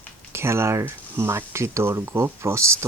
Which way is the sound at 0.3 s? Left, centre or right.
Right.